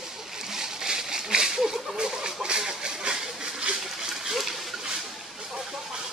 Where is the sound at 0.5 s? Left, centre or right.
Centre; by 3.2 s right.